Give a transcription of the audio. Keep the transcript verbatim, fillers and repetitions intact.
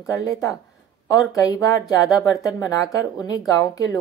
कर लेता और कई बार ज़्यादा बर्तन बनाकर उन्हें गांव के लोगों।